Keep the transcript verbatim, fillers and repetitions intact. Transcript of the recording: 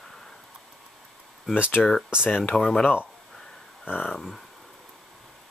Mister Santorum at all. Um,